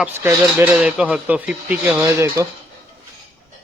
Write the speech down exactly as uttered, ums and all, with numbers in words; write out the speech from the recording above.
Subscriber বেড়ে যেত, হয়তো ফিফটি কে হয়ে যেত।